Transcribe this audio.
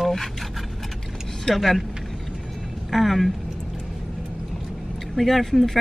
So good. We got it from the